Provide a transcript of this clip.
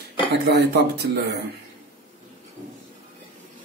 هكذا هاي طابت.